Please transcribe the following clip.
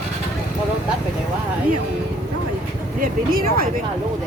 พอเราตัดไปไหนว่า เนี่ย เรียนไปนี่ร้อยไป มาโล